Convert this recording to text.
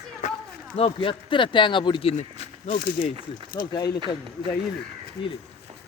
നോക്ക് എത്ര തേങ്ങ പൊടിക്കുന്നു. നോക്ക് ഗെയ്സ്, നോക്ക് അതിൽ തെങ്ങ്, ഇത് അതിൽ.